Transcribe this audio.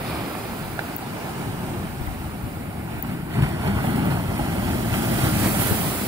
(no speech)